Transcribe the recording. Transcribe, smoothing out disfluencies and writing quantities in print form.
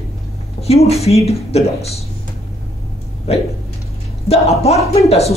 He would feed the dogs, right? The apartment